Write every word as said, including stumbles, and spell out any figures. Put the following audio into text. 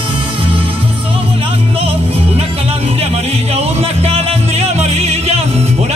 Pasó volando una calandria amarilla, una calandria amarilla. Por